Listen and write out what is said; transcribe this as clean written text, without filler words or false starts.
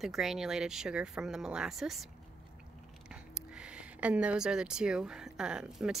The granulated sugar from the molasses. And those are the two materials.